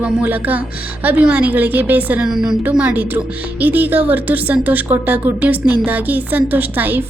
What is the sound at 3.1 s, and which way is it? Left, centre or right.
A woman's voice, right.